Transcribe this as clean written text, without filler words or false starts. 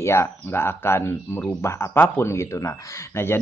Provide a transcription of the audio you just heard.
Ya nggak akan merubah apapun gitu. Nah, jadi.